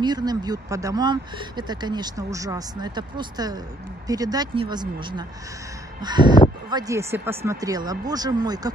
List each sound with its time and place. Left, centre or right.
0.0 s speech: centre